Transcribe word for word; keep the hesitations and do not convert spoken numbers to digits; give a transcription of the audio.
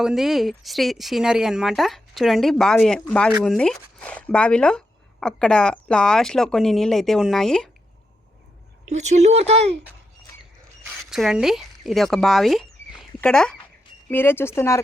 ఉంది శ్రీ సీనరీ అన్నమాట. చూడండి, బావి బావి ఉంది. బావిలో అక్కడ లాస్ట్లో కొన్ని నీళ్ళు అయితే ఉన్నాయి. చిల్లు పడుతుంది. చూడండి, ఇది ఒక బావి. ఇక్కడ మీరే చూస్తున్నారు.